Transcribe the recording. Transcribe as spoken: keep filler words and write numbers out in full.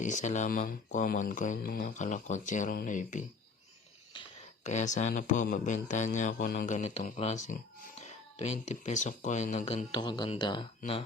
Isa lamang common coin, mga kalakwatserong Noypi. Kaya sana po mabenta niya ako ng ganitong klaseng twenty peso coin na ganito kaganda na.